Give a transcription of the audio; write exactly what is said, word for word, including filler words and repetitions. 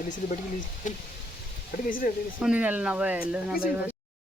బయటికి బయటికి. ఉంది నెల నవ్వ. నలభై.